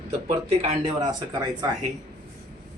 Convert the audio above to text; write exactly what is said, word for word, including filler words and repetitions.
तर प्रत्येक अंड्यावर असं करायचं आहे.